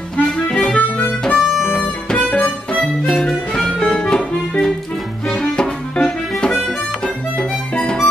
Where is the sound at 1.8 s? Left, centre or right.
Centre.